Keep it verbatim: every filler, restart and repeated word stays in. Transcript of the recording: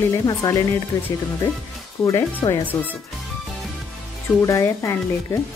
മസാലയാണ് എടുത്ത് വെച്ചേക്കുന്നത്, കൂടെ സോയാ സോസും. ചൂടായ പാനിലേക്ക്